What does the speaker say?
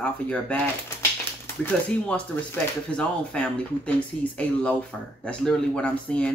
Off of your back, because he wants the respect of his own family who thinks he's a loafer. That's literally what I'm seeing.